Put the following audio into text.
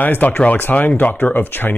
Guys, Dr. Alex Heying, doctor of Chinese.